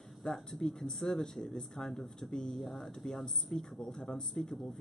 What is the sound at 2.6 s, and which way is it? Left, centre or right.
Speech, centre.